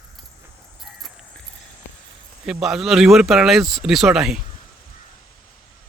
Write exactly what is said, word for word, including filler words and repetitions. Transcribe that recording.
हे बाजूला river paradise resort आहे.